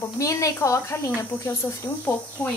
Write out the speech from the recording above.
Bobina e coloca a linha, porque eu sofri um pouco com